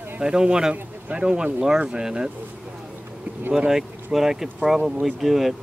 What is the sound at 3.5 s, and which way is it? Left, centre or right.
Speech, centre.